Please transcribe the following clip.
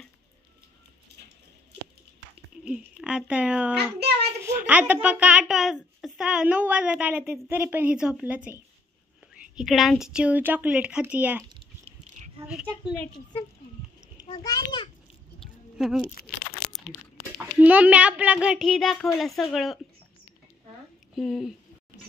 आता आता पक्का 8 वाजता 9 वाजत आल्या ते, तरी पण ही झोपलंच आहे. इकडं आमची चिव चॉकलेट खाती या. चॉकलेट. मम्मी आपला घटी दाखवला सगळं.